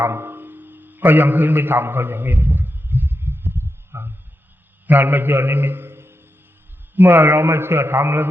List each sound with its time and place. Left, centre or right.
0.0 s music: right
4.9 s a man's voice: right